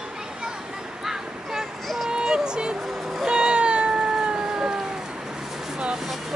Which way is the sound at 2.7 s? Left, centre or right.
Centre.